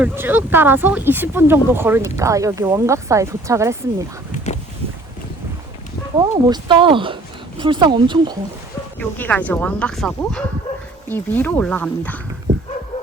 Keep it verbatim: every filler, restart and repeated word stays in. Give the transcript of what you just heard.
쭉 따라서 이십 분 정도 걸으니까 여기 원각사에 도착을 했습니다. 와, 멋있다. 불상 엄청 커. 여기가 이제 원각사고 이 위로 올라갑니다.